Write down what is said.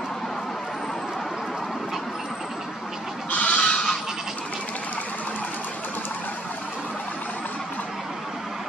(no speech)